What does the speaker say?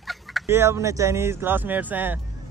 ये अपने Chinese classmates हैं।